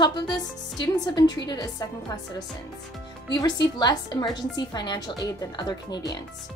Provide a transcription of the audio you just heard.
Top of this, students have been treated as second-class citizens. We receive less emergency financial aid than other Canadians.